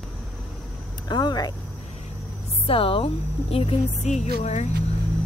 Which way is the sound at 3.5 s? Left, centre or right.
Left.